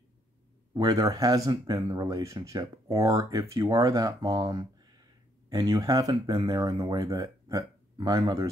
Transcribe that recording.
where there hasn't been the relationship, or if you are that mom and you haven't been there in the way that my mother's